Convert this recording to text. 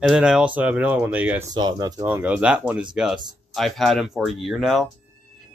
And then I also have another one that you guys saw not too long ago. That one is Gus. I've had him for a year now.